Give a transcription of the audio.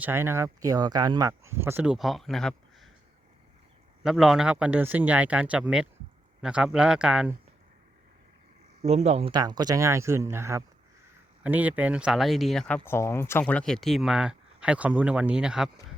ใช้นะครับ เกี่ยวกับการหมักวัสดุเพาะนะครับ รับรองนะครับการเดินเส้นใยการจับเม็ด นะครับ และการ รวมดอกต่างๆ ก็จะง่ายขึ้นนะครับ อันนี้จะเป็นสาระดีๆนะครับ ของช่องคนรักเห็ดที่มาให้ความรู้ในวันนี้นะครับ